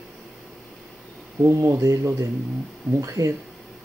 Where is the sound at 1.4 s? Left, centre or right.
Right.